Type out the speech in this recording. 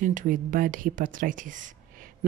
With bad hip arthritis.